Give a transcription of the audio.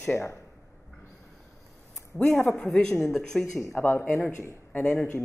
Chair. We have a provision in the treaty about energy and energy.